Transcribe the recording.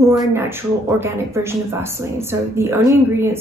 More natural organic version of Vaseline. So the only ingredients